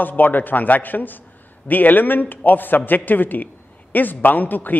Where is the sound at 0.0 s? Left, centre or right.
Left.